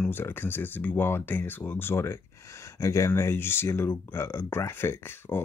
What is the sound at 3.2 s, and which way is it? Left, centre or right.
Speech, left.